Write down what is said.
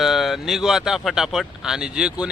निघू आता फटाफट. आणि जे कोणी.